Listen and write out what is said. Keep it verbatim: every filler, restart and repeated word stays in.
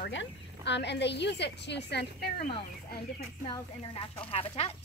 Oregon. Um, and they use it to scent pheromones and different smells in their natural habitat.